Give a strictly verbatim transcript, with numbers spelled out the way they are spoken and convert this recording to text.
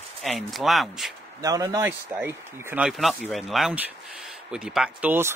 End lounge. Now on a nice day, you can open up your end lounge with your back doors.